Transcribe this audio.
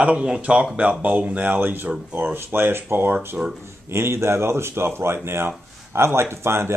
I don't want to talk about bowling alleys or splash parks or any of that other stuff right now. I'd like to find